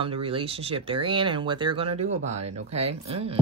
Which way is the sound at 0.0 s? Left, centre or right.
Centre.